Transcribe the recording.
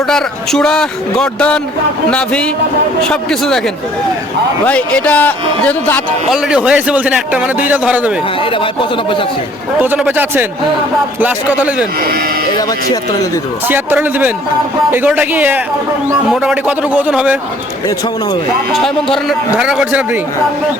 ওটার চূড়া, গর্দান, নাভি সব কিছু দেখেন ভাই। এটা যেহেতু দাঁত অলরেডি হয়েছে বলছেন একটা, মানে দুইটা ধরা যাবে। হ্যাঁ, এটা ভাই 95 চাচ্ছি। 95 চাচ্ছেন, লাস্ট কত নেবেন? এটা ভাই 76 হলে দিয়ে দেবো। 76 হলে দিবেন। এই গরুটা কি মোটামুটি কতটুকু ওজন হবে? এটা 6 মণ হবে ভাই। 6 মণ ধারণা করছেন আপনি।